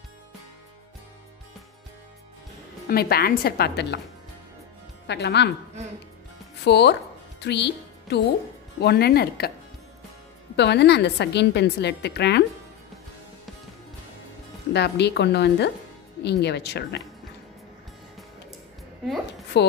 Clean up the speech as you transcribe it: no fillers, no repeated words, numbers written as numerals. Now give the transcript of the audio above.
நம்ம இப்போ ஆன்சர் பார்த்துடலாம். பார்க்கலாமா? 4 3 2 1ன்னு இருக்கு. இப்போ வந்து நான் அந்த செகண்ட் பென்சில் எடுத்துக்கிறேன். இதை அப்படியே கொண்டு வந்து இங்கே வச்சிடுறேன். 4.